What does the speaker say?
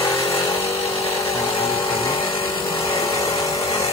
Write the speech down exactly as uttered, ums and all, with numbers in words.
आलू खाली।